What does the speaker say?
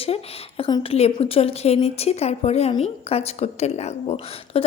এখন একটু লেবুর জল খেয়ে নিচ্ছি, তারপরে আমি কাজ করতে লাগবো। তো।